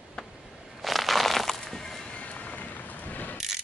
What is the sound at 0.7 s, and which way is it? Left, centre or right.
Music, centre.